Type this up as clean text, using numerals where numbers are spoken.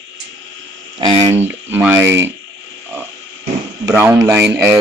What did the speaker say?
and my brown line